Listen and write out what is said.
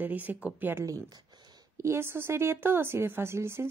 Dice copiar link. Y eso sería todo, así de fácil y sencillo.